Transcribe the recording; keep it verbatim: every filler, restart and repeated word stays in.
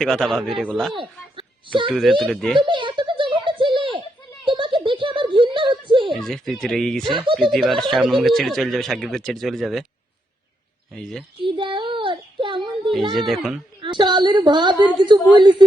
কথা ভাবির এগুলা টুকটুক দিয়ে তুলে দিয়ে। তুমি এতটা জঘন্য ছেলে, তোমাকে দেখে আমার ঘৃণা হচ্ছে। এই যে প্রীতি রেগে গেছে, প্রীতি এবার শাবনামকে ছেড়ে চলে যাবে, সাকিবকে ছেড়ে চলে যাবে। এই যে কি দেওর, কেমন এই যে দেখুন। শালের ভাবের কিছু বলিস।